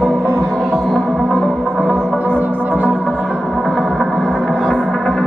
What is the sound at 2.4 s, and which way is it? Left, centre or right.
Music, right.